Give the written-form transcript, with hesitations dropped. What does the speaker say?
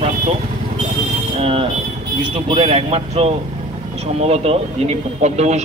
প্রাপ্ত বিষ্ণুপুরের একমাত্র সম্ভবত যিনি পদ্মভূষণ।